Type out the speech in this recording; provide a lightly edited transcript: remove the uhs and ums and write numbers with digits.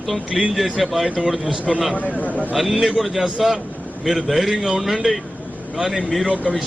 మొత్తం క్లీన్ చేసే బాధ్యత కూడా తీసుకున్నాను. అన్ని కూడా చేస్తా, మీరు ధైర్యంగా ఉండండి. కానీ మీరు ఒక విషయం.